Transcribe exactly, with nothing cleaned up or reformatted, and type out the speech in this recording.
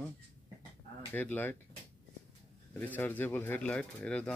Headlight, rechargeable headlight, এটার দাম।